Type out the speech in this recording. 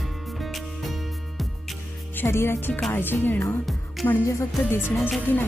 शरीराची काळजी घेणं म्हणजे फक्त दिसण्यासाठी नाही.